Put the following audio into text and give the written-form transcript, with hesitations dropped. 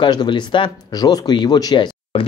Каждого листа жесткую его часть.